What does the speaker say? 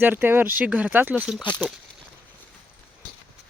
जर त्या वर्षी घरचाच लसूण खातो.